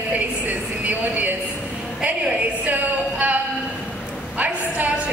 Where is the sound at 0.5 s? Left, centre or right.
Right.